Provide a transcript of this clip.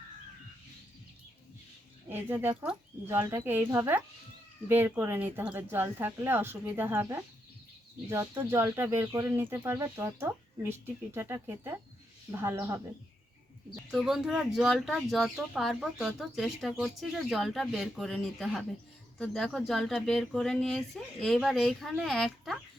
এই যে দেখো, জলটাকে এইভাবে বের করে নিতে হবে। জল থাকলে অসুবিধা হবে। যত জলটা বের করে নিতে পারবে তত মিষ্টি পিঠাটা খেতে ভালো হবে। তো বন্ধুরা, জলটা যত পারবো তত চেষ্টা করছি যে জলটা বের করে নিতে হবে। তো দেখো, জলটা বের করে নিয়েছি। এইবার এইখানে একটা